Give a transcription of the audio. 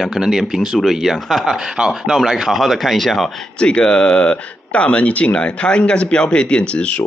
可能连坪数都一样。哈哈。好，那我们来好好的看一下哈，这个大门一进来，它应该是标配电子锁。